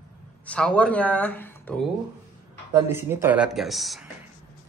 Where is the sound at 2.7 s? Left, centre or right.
Centre.